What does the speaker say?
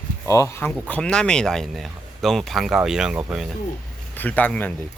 한국 컵라면이 다 있네요. 너무 반가워, 이런 거 보면은. 불당면도 있고.